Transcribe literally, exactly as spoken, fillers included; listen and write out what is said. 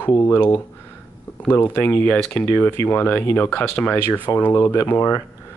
Cool little little thing you guys can do if you wanna, you know, customize your phone a little bit more.